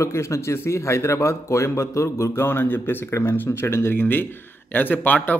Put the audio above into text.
Location వచ్చేసి హైదరాబాద్, కోయంబత్తూర్, గుర్గావ్ అని చెప్పేసి ఇక్కడ మెన్షన్ చేయడం జరిగింది. As a part of